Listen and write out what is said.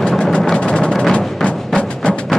(no speech)